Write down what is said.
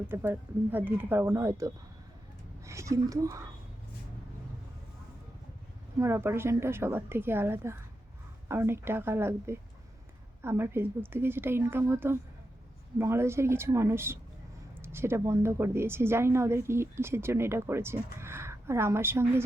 দিতে পারবো না হয়তো, কিন্তু আমার অপারেশনটা সবার থেকে আলাদা, আর অনেক টাকা লাগবে। আমার ফেসবুক থেকে যেটা ইনকাম হতো, বাংলাদেশের কিছু মানুষ সেটা বন্ধ করে দিয়েছে। জানি না ওদের কিসের জন্য এটা করেছে। আর আমার সঙ্গে।